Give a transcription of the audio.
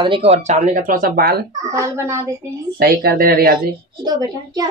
चांदनी को और चांदनी का थोड़ा सा बाल बना देते हैं, सही कर दे रहे रिया जी। दो बेटा क्या।